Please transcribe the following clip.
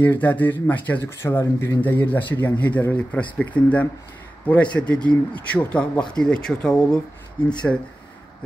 Yerdədir. Mərkəzi küçələrin birində yerləşir, yəni Heydər Əliyev prospektində. Bura isə dediyim iki otaq, vaxtilə iki otaq olub. İndi isə